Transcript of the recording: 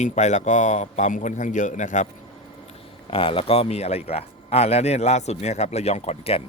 วิ่งไปแล้วก็ปั๊มค่อนข้างเยอะนะครับ แล้วก็มีอะไรอีกล่ะแล้วเนี่ยล่าสุดเนี่ยครับระยองขอนแก่น